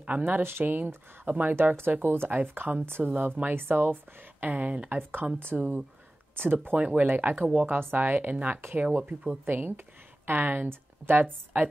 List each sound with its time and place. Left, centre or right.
0.4 s speech: right
0.7 s speech: right
1.8 s speech: right
4.6 s speech: right
4.9 s speech: right
6.8 s speech: right
8.7 s speech: right
9.4 s speech: right